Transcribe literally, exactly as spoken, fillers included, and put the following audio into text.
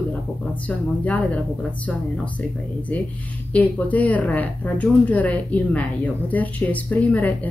Della popolazione mondiale, della popolazione dei nostri paesi, e poter raggiungere il meglio, poterci esprimere.